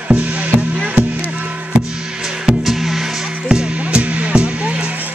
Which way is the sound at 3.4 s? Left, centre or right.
Right.